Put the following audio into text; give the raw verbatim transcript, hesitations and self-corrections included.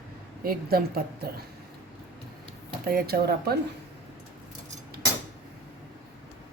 एकदम पातळ. आता याच्यावर आपण.